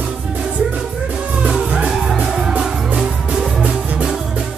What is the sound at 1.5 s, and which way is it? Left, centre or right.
Music, centre.